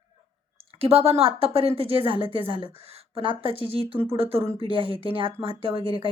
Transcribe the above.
की बाबांनो, आत्तापर्यंत जे झालं ते झालं, पण आत्ताची जी इथून पुढं तरुण पिढी आहे त्यांनी आत्महत्या वगैरे काही.